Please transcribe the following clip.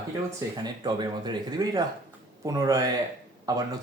এটা হচ্ছে এখানে টবের মধ্যে রেখে দিবেন, এটা পুনরায় আবার নতুন।